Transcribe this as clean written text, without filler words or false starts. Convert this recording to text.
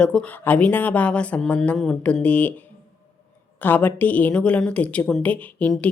అవినాభావ సంబంధం ఉంటుంది. కాబట్టి ఏనుగులను తెచ్చుకుంటే ఇంటికి.